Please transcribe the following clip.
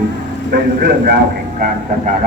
เป็นเรื่องราวแห่งการสักการะ